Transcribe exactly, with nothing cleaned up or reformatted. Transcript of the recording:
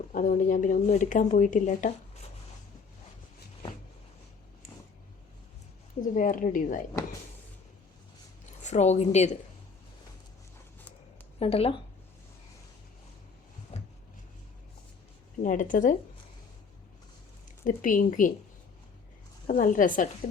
അതുകൊണ്ട് ഞാൻ പിന്നെ ഒന്നും എടുക്കാൻ പോയിട്ടില്ല കേട്ടോ. ഇത് വേറൊരു ഡിസൈൻ, ഫ്രോഗിന്റേത് കണ്ടല്ലോ. പിന്നെ അടുത്തത് ഇത് പെൻഗ്വിൻ. അത് നല്ല രസമായിട്ട്.